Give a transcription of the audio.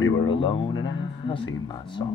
We were alone and I'll sing my song.